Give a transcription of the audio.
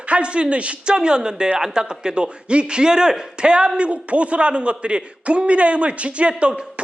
할 수 있는 시점이었는데 안타깝게도 이 기회를 대한민국 보수라는 것들이 국민의힘을 지지했던